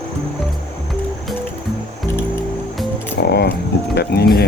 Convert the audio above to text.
อ๋อ แบบนี้นี่เอง